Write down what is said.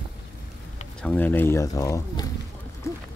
작년에 이어서.